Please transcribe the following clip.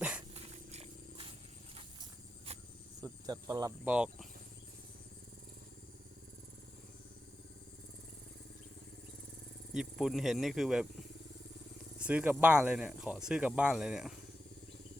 สุดจัดประหลัดบอก ญี่ปุ่นเห็นนี่คือแบบ ซื้อกลับบ้านเลยเนี่ย ขอซื้อกลับบ้านเลยเนี่ย